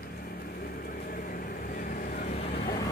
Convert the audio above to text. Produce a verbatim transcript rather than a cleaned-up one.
(no speech)